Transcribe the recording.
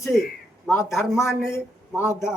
మా ధర్మాన్ని మా.